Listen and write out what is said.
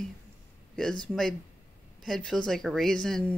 Because my head feels like a raisin.